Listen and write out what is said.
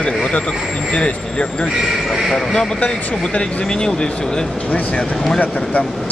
Вот этот интереснее, легенький, прям хороший. Ну а батарейки что, батарейки заменил, да и все, да? Лысый, от аккумулятора там.